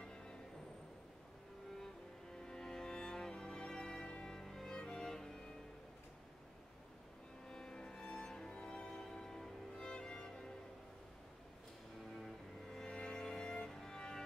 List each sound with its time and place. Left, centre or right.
0.0 s music: centre
2.4 s music: centre
7.4 s music: centre
12.7 s music: centre